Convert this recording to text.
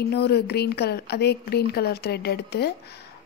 இன்னொரு green colour, அதே green colour thread எடுத்து.